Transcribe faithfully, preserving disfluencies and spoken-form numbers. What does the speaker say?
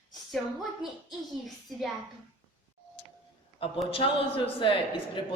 Сьогодні і їх свято. А почалося все із.